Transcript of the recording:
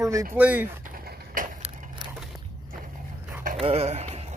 For me, please.